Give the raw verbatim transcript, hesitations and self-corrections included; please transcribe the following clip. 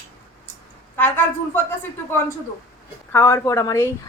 কার কার ঝুল পড়তেছে একটু কন শুধু। খাওয়ার পর আমার এই।